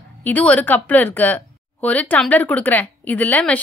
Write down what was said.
இது ஒரு கப்ல இருக்கு. ஒரு டம்ளர் கொடுக்குறேன். இதுல.